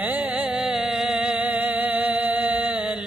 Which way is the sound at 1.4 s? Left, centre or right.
Right.